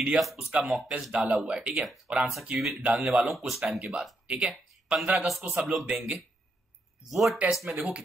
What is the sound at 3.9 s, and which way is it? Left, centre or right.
Speech, centre.